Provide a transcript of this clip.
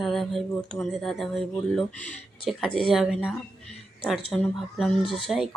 তোমাদের দাদাভাই বললো যে কাজে যাবে না, তার জন্য ভাবলাম যে যাই।